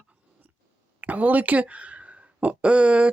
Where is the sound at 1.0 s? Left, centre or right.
Right.